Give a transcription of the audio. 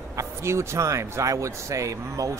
A few times, I would say most.